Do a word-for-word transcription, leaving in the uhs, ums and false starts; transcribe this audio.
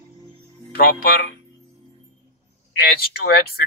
Proper edge to edge.